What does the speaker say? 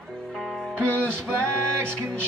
'Cause flags can.